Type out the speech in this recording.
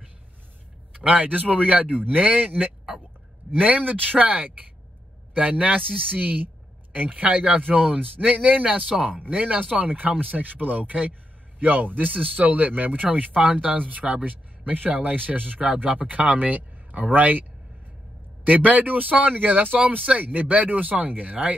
All right, this is what we gotta do. Name the track that Nasty C and Khaligraph Jones, name that song. Name that song in the comment section below, okay? Yo, this is so lit, man. We're trying to reach 500,000 subscribers. Make sure I like, share, subscribe, drop a comment, all right? They better do a song together. That's all I'm gonna say. They better do a song together, all right?